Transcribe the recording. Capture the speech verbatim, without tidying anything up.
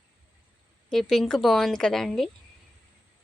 ఈ పింక్ బాగుంది కదండి.